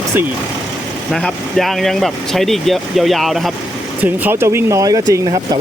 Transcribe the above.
24นะครับยางยังแบบใช้ได้อีกเยอะยาวๆนะครับ ถึงเขาจะวิ่งน้อยก็จริงนะครับแต่